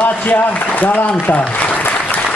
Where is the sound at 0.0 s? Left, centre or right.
Left.